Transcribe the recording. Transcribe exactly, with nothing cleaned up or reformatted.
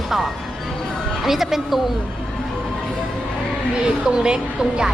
ต่อ อันนี้จะเป็นตุง มีตุงเล็กตุงใหญ่